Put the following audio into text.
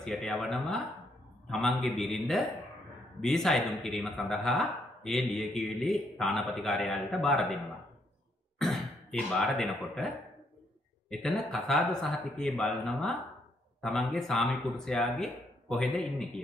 යවනවා තමන්ගේ බිරිඳ වීසා අයදුම් කිරීම සඳහා ඒ ලියකියවිලි තානාපති කාර්යාලයට බාර දෙනවා. ඒ බාර දෙනකොට එතන කසාද සහතිකයේ බලනවා තමන්ගේ සාමි පුරුෂයාගේ කොහෙද ඉන්නේ කියලා.